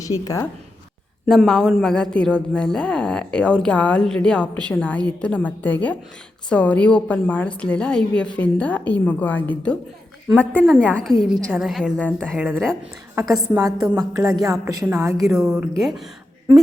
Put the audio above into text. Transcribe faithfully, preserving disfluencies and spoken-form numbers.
ಶಿಖಾ ನಮ್ಮ ಮಾವನ ಮಗ ತೀರೋದ್ಮೇಲೆ ಅವ್ರಿಗೆ ಆಲ್ರೆಡಿ ಆಪ್ರೇಷನ್ ಆಗಿತ್ತು ನಮ್ಮ ಅತ್ತೆಗೆ. ಸೊ ರೀಓಪನ್ ಮಾಡಿಸ್ಲಿಲ್ಲ, I V ಎಫಿಂದ ಈ ಮಗು ಆಗಿದ್ದು. ಮತ್ತು ನಾನು ಯಾಕೆ ಈ ವಿಚಾರ ಹೇಳಿದೆ ಅಂತ ಹೇಳಿದ್ರೆ, ಅಕಸ್ಮಾತ್ ಮಕ್ಕಳಾಗಿ ಆಪ್ರೇಷನ್ ಆಗಿರೋರಿಗೆ.